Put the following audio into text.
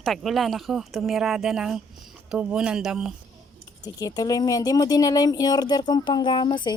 Tag-ulan ako, tumirada ng tubo ng damo. Sige, tuloy mo yan. Di mo dinala yung in-order kong panggamas eh.